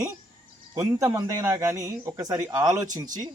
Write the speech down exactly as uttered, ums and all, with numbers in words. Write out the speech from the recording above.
కొంతమంది అయినా కానీ ఒక్కసారి ఆలోచించి.